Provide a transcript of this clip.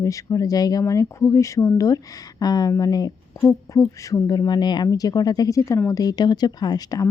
প্রবেশ করার জায়গা, মানে খুবই সুন্দর, মানে খুব খুব সুন্দর। মানে আমি যে কটা দেখেছি তার মধ্যে এটা হচ্ছে ফার্স্ট।